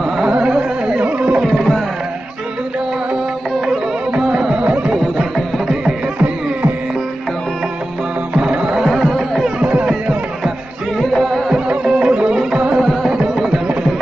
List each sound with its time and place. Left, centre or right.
0.2 s carnatic music: centre
1.0 s music: right
4.1 s music: centre
8.3 s music: centre
8.9 s music: centre
11.8 s music: centre